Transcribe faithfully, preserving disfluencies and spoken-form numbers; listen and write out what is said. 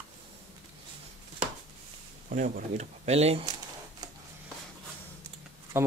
Ponemos por aquí los papeles. Vamos.